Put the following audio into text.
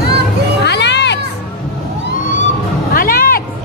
Alex! Alex!